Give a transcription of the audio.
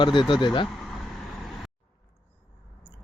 देतो त्याचा.